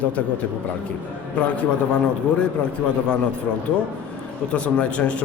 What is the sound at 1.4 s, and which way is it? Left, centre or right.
Speech, left.